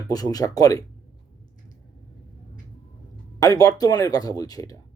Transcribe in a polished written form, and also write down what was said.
প্রশংসা করে। আমি বর্তমানের কথা বলছি এটা।